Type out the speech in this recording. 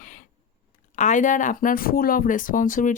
Either আপনার full of responsibility.